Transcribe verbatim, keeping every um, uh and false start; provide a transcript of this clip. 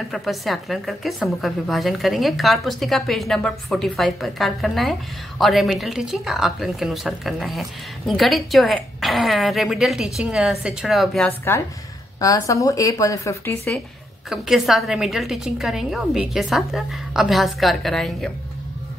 प्रपत्र से आकलन करके समूह का विभाजन करेंगे। कार्य पुस्तिका पेज नंबर पैंतालीस पर कार्य करना है और रेमेडियल टीचिंग का आकलन के अनुसार करना है। गणित जो है रेमेडियल टीचिंग शिक्षण अभ्यास कार्य समूह ए पर फिफ्टी से के साथ रेमेडियल टीचिंग करेंगे और बी के साथ अभ्यास कार्य कराएंगे।